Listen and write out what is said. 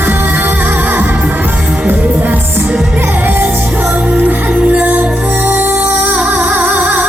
내 가슴에 정 하나.